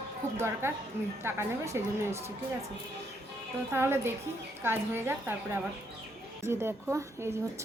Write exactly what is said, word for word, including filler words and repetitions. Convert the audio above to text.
খুব দরকার, টাকা নেবে, সেই জন্য এসেছি, ঠিক আছে। তো তাহলে দেখি কাজ হয়ে যাক, তারপরে আবার। যে দেখো, এই যে হচ্ছে।